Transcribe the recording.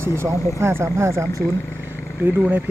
42653530 หรือดูในเพ